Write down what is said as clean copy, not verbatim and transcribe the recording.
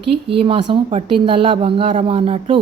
ఈ మాసము పట్టిందల్లా బంగారమా అన్నట్లు.